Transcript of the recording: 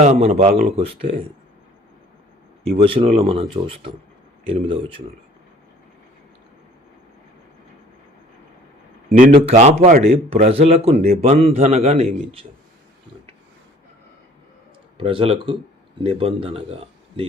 మన భాగంలోకి వస్తే ఈ వచనంలో మనం చూస్తాం, 8వ వచనంలో, నిన్ను కాపాడి ప్రజలకు నిబంధనగా నియమించాను. ప్రజలకు నిబంధనగా.